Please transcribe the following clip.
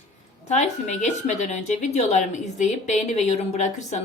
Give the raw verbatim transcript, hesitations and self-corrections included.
Tarifime geçmeden önce videolarımı izleyip beğeni ve yorum bırakırsanız